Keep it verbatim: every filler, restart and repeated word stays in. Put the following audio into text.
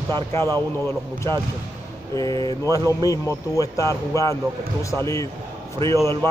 Cada uno de los muchachos. Eh, no es lo mismo tú estar jugando que tú salir frío del banco.